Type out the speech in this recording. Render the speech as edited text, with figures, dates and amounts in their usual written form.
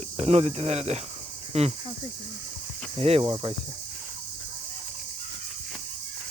নদীতে ছেড়ে দে। এ ওয়ার পাইছে।